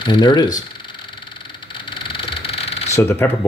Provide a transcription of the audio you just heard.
And there it is. So the PepperBall